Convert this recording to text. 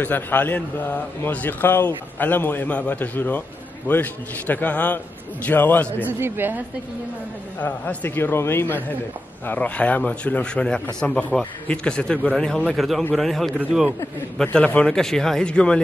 حالێن بە مۆزیقا و عەلەمەوە ئێمە ئەباتە ژوورەوە، بۆیش شتەکە ها جیاواز بێ، جدی بێ، هەستێکی هێمان هەبێ، هەستێکی ڕۆمەییمان هەبێت. ڕۆ حەیامان چوو لەم شوێنەیە، قەسەم بەخوا هیچ کەسێتر گۆرانی هەڵ نەکردو، ئەم گۆرانی هەڵگردووە و بە تەلەفۆنەکەشی ها هیچ گوێمان.